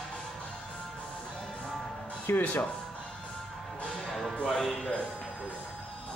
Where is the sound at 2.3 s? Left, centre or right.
Left.